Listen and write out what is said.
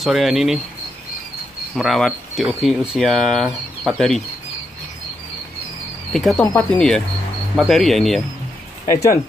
Sore hari ini merawat Oki usia 4 hari. 3 atau 4 ini ya? 4 hari ya ini ya. John.